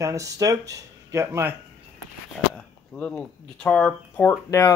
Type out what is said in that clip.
Kind of stoked. Got my little GuitarPort down